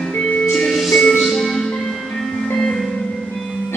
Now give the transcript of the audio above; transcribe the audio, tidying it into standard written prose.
Tu veux juste.